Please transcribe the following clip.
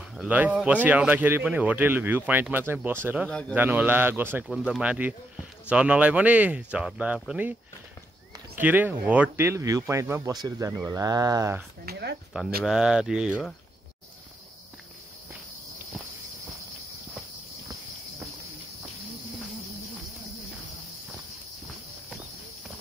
ल है, पछि आउँदाखेरि पनि होटेल भ्यू पोइन्टमा चाहिँ बसेर जानु होला। गोसाइकुण्ड माथि चढ्नलाई पनि झर्दा पनि के रे होटेल भ्यू पोइन्टमा बसेर जानु होला। धन्यवाद। यही हो।